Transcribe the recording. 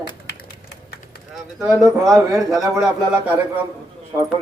मित्रांनो, थोडा वेळ झाल्यामुळे आपल्याला कार्यक्रम शॉर्ट.